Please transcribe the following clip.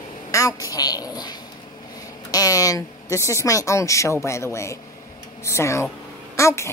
Okay. And this is my own show, by the way. So, okay.